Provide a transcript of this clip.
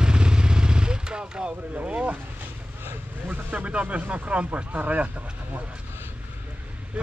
Nyt vaan vauhdilla. Joo. Muistatko, mitä myös sanon krampeista räjähtävästä voimasta?